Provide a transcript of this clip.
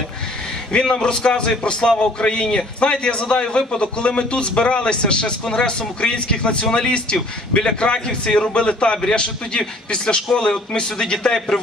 Він нам розказує про славу Україні. Знаєте, я згадаю випадок, коли ми тут збиралися ще з Конгресом українських націоналістів біля Краківця і робили табір. Я ще тоді після школи, от ми сюди дітей привозили.